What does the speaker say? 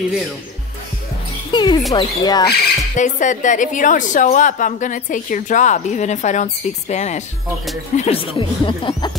He's like, yeah. They said that if you don't show up, I'm going to take your job, even if I don't speak Spanish. Okay.